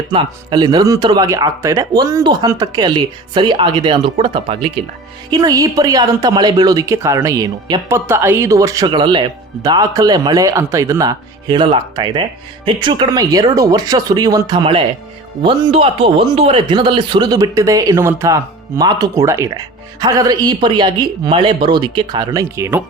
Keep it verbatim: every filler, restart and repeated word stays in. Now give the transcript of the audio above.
ಪ್ರಯತ್ನ ಅಲ್ಲಿ ನಿರಂತರವಾಗಿ ಆಗ್ತಾ ಇದೆ. ಒಂದು ಹಂತಕ್ಕೆ ಅಲ್ಲಿ ಸರಿ ಆಗಿದೆ ಅಂದ್ರೂ ಕೂಡ ತಪ್ಪಾಗ್ಲಿಕ್ಕಿಲ್ಲ. ಇನ್ನು ಈ ಪರಿಯಾದಂಥ ಮಳೆ ಬೀಳೋದಿಕ್ಕೆ ಕಾರಣ ಏನು? ಎಪ್ಪತ್ತ ಐದು ವರ್ಷಗಳಲ್ಲೇ ದಾಖಲೆ ಮಳೆ ಅಂತ ಇದನ್ನ ಹೇಳಲಾಗ್ತಾ ಇದೆ. ಹೆಚ್ಚು ಕಡಿಮೆ ಎರಡು ವರ್ಷ ಸುರಿಯುವಂಥ ಮಳೆ ಒಂದು ಅಥವಾ ಒಂದೂವರೆ ದಿನದಲ್ಲಿ ಸುರಿದು ಬಿಟ್ಟಿದೆ ಎನ್ನುವಂಥ ಮಾತು ಕೂಡ ಇದೆ. ಹಾಗಾದ್ರೆ ಈ ಪರಿಯಾಗಿ ಮಳೆ ಬರೋದಿಕ್ಕೆ ಕಾರಣ ಏನು?